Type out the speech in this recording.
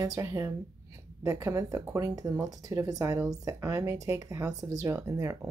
Answer him that cometh according to the multitude of his idols, that I may take the house of Israel in their